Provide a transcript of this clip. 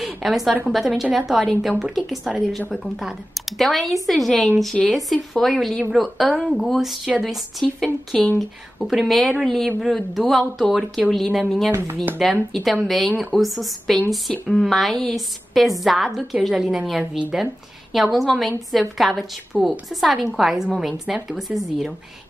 É uma história completamente aleatória, então por que que a história dele já foi contada? Então é isso, gente. Esse foi o livro Angústia, do Stephen King, o primeiro livro do autor que eu li na minha vida e também o suspense mais pesado que eu já li na minha vida. Em alguns momentos eu ficava tipo, vocês sabem quais momentos, né? Porque vocês viram.